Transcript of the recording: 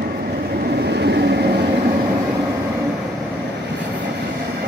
(no speech)